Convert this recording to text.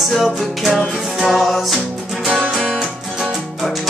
Help but count the flaws. I